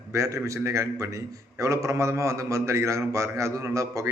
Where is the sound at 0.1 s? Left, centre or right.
Right.